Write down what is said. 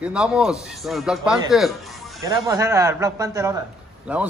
Aquí andamos con el Black Panther. ¿Qué le vamos a hacer al Black Panther ahora? Le vamos